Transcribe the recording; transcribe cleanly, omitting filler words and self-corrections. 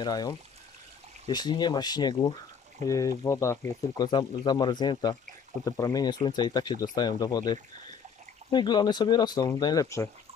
Umierają. Jeśli nie ma śniegu, woda jest tylko zamarznięta, to te promienie słońca i tak się dostają do wody. No i glony sobie rosną, najlepsze.